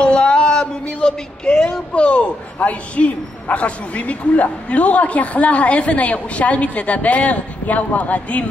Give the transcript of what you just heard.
העולם ומי לא ביקר בו? האישים החשובים מכולם. לו רק יכלה האבן הירושלמית לדבר, יא ורדים.